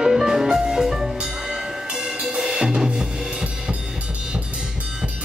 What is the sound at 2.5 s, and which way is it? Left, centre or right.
Drum kit, right.